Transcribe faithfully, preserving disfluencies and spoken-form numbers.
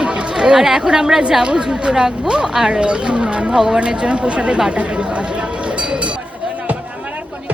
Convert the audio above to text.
আর এখন আমরা যাব, জুতো রাখবো আর উম, ভগবানের জন্য প্রসাদে বাটা কিনবো।